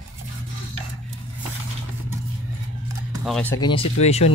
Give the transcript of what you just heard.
Okay, sa ganyan situation,